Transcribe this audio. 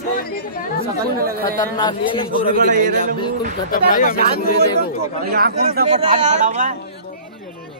बिल्कुल खतरनाक चीज, बिल्कुल खतरनाक। देखो यहाँ कौन सा पठान खड़ा हुआ है।